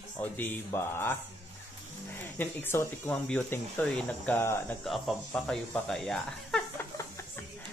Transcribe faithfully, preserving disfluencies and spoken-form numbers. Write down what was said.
O, diba? Yung exotic ko ang beauty to eh. Nagka, nagka-afam pa kayo pa kaya.